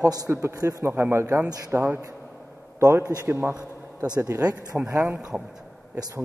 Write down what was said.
Apostelbegriff noch einmal ganz stark deutlich gemacht, dass er direkt vom Herrn kommt. Er ist von